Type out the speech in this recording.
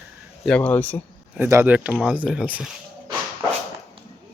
ইয়া করা হয়েছে। এই দাদু একটা মাছ ধরে ফেলছে।